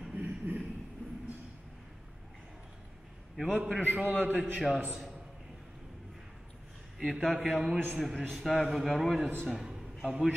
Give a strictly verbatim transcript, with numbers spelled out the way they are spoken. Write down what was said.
И вот пришел этот час. И так я мыслю, Пресвятая Богородица, обычно.